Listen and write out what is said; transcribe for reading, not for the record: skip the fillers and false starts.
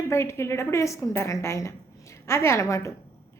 బయటికి వెళ్ళేటప్పుడు వేసుకుంటారంట ఆయన, అదే అలవాటు.